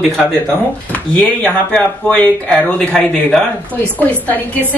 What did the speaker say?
दिखा देता हूँ। ये यहाँ पे आपको एक एरो दिखाई देगा, तो इसको इस तरीके से।